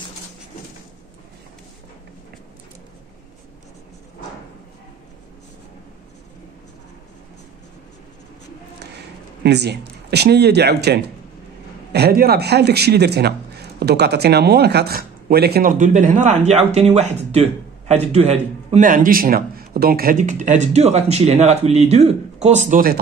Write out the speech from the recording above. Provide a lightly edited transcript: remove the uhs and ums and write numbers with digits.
مزيان. اشنو هي هادي عاوتاني؟ هادي راه بحال داكشي اللي درت هنا، donc عطاتينا moins 4، ولكن ردوا البال هنا راه عندي عاوتاني واحد deux، هاد ال deux هادي وما عنديش هنا، donc هاد ال deux غتمشي لهنا غتولي deux cos de thêta.